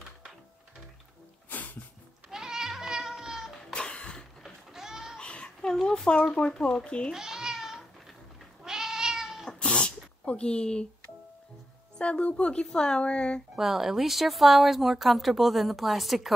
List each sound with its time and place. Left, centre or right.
1.5 s music: left
2.2 s cat: centre
3.7 s a sound: centre
4.4 s goat: centre
5.2 s speech: centre
7.2 s cat: centre
9.6 s a sound: centre
12.0 s speech: centre
13.6 s speech: centre